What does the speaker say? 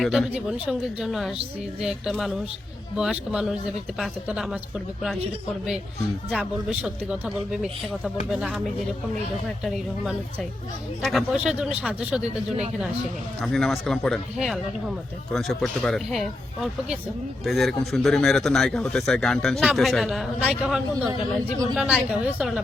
একটা জীবন সঙ্গীর জন্য আসছি, যে একটা মানুষ, বয়স্ক মানুষ, যে ব্যক্তি পাঁচ ওয়াক্ত নামাজ পড়বে, কোরআন শরীফ পড়বে, যা বলবে সত্যি কথা বলবে, মিথ্যা কথা বলবে না। আমি যেরকম নিরহ একটা নিরহ মানুষ চাই। টাকা পয়সার জন্য, সাহায্য সহযোগিতার জন্য এখানে আসিনি। আপনি নামাজ কালাম পড়েন? হ্যাঁ, আল্লাহর রহমতে। কোরআন শরীফ পড়তে পারেন? হ্যাঁ, অল্প কিছু। তো এই যে এরকম সুন্দরী মেয়েরা তো নায়িকা হতে চায়, গান টান শিখতে না ভাই, না চায়। না, নায়িকা হওয়ার কোনো দরকার নাই। জীবনটা নায়িকা হয়ে চলে না।